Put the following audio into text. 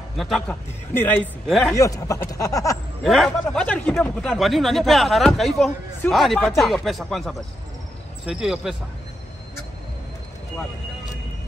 Nataka. Ni rahisi. Eh? Hiyo utapata. Eh? Utapata. Wacha nikimbie mkutano. Kwa nini unanipea haraka hivyo? Si utapata. Ah, nipatie hiyo pesa kwanza basi. Nisaidie hiyo pesa. Wapi?